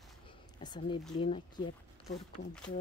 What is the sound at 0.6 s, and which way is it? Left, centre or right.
A woman's voice, centre.